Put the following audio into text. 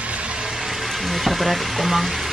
Mucha para que coman.